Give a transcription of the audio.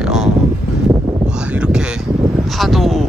와, 이렇게 파도.